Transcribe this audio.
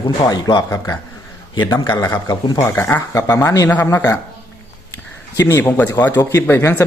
คุณพ่ออีกรอบครับกะเฮ็ดน้ำกันล่ะครับกับคุณพ่อกะอ่ะกับประมาณนี้นะครับเนาะกะ คลิปนี้ผมก็จะขอจบคลิปไปเพียง